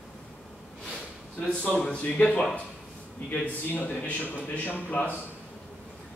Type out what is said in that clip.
So let's solve it. So you get what? You get Z naught, the initial condition, plus.